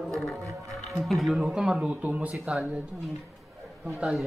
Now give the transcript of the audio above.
Nagluluto, maluto mo si Talia dyan. Ang Talia.